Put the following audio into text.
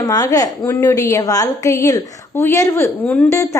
உன்னுடைய வாழ்க்கையில் உயர்வு உண்டு.